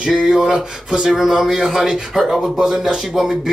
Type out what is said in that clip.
G on her. Pussy remind me of honey. Heard I was buzzing, now she want me.